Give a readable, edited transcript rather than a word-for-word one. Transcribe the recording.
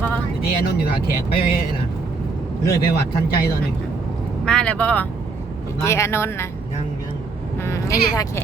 เจอานนท์อยู่ท่าแขกไปนะ เลื่อยไปวัดทันใจตอนนี้ มาแล้วบ่ เจอานนท์นะ ยัง ยังอยู่ท่าแข